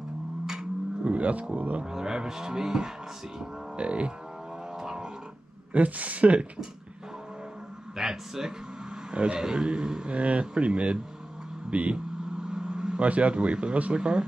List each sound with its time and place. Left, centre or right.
1.0 s speech: right
1.9 s cattle: right
3.7 s a man's voice: right
5.7 s speech: right
8.0 s speech: centre
9.1 s a man's voice: right
9.4 s cattle: right
10.1 s a man's voice: right
11.7 s speech: right
12.4 s vehicle: right
13.0 s a man's voice: right